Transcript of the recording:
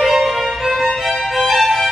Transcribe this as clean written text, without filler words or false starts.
(no speech)